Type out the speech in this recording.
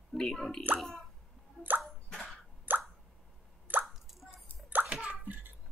DODE.